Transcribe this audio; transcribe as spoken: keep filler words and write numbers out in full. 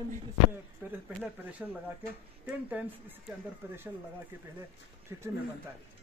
इसमें पहले प्रेशर लगा के टेन टाइम्स इसके अंदर प्रेशर लगा के पहले फैक्ट्री में बनता है।